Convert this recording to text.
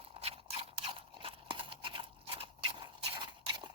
(no speech)